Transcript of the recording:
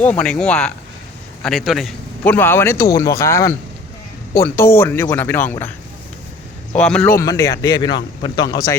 มันนี่งัว อันนี้ตัวนี้ พุ่นว่าเอาไว้ในตู้พุ่นบ่ขามัน โอนโตนอยู่พุ่นน่ะพี่น้องพุ่นน่ะ เพราะว่ามันลมมันแดดเด้พี่น้อง เพิ่นต้องเอาใส่